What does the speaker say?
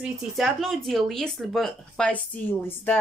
Светить. Одно дело, если бы постилась, да.